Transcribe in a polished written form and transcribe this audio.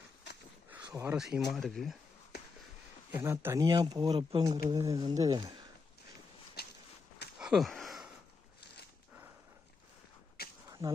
சுவாரஸ்யமாக இருக்குது. ஏன்னா தனியாக போகிறப்பங்கிறது வந்து.